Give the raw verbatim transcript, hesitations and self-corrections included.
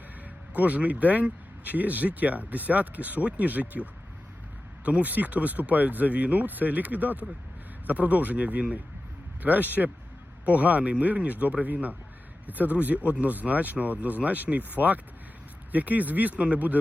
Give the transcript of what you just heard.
Кожний день чиєсь життя, десятки, сотні життів. Тому всі, хто виступають за війну, це ліквідатори, за продовження війни. Краще поганий мир, ніж добра війна. І це, друзі, однозначно, однозначний факт, який, звісно, не буде.